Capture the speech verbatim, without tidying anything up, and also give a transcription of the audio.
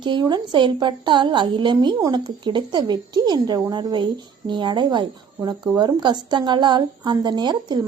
நம்பிக்கையுடன் செயல்பட்டால் அகிலமே உனக்கு கிடைத்த வெற்றி என்ற உணர்வை நீ அடைவாய். உனக்கு வரும் கஷ்டங்களால் அந்த நேரத்தில்.